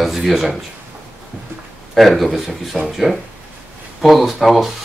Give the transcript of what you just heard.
Zwierzęcia. Ergo, Wysoki Sądzie, pozostało.